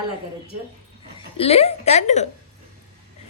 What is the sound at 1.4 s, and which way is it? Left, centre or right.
Speech, centre.